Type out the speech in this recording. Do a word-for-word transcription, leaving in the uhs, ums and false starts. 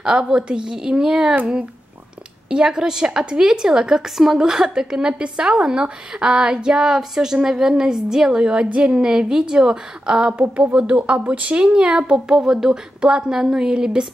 А, вот, и, и мне... Я, короче, ответила, как смогла, так и написала, но а, я все же, наверное, сделаю отдельное видео а, по поводу обучения, по поводу платно, ну или бесплатно.